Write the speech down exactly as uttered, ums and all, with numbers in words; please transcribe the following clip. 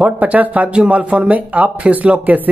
Hot पचास five G mobile phone में आप फेस लॉक कैसे।